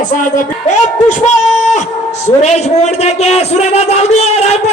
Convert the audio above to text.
ए पुष्पा सुरेश मोड जाके सुरेश जाऊ दे.